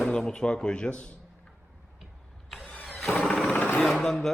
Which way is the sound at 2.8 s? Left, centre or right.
Left.